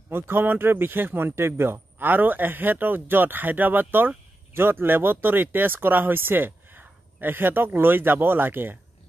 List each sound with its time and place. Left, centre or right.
0.1 s speech: right